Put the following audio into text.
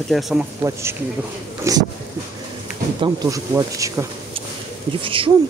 Хотя я сама в платьичке иду. И там тоже платьичко. Девчонки.